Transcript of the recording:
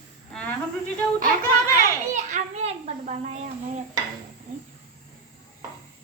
হ্যাঁ, এখন রুটিটা উঠাতে হবে। আমি একবার বানাই, আমি একবার বানাই।